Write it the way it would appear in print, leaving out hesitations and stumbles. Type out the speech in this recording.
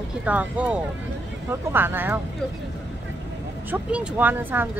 많기도 하고 볼 거 많아요. 쇼핑 좋아하는 사람들.